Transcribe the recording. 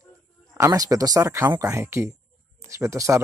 ଆମେ ଶ୍ୱେତସାର ଖାଉଁ କାହିଁକି? ଶ୍ୱେତସାର।